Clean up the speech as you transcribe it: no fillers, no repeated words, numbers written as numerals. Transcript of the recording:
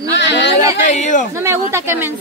El apellido. No me gusta que me